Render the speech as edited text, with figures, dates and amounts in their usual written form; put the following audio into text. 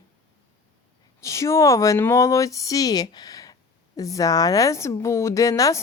Човен, молодці. Зараз буде.